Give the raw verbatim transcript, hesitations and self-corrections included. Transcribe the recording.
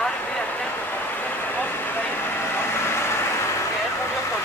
Det ved at.